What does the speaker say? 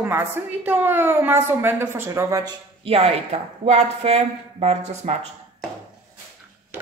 Masę i tą masą będę faszerować jajka. Łatwe, bardzo smaczne.